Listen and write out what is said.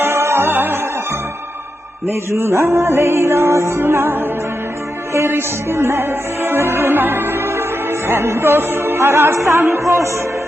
Mecnun'a, Leyla'sına, erişilmez sırrına. Sen dost ararsan koş.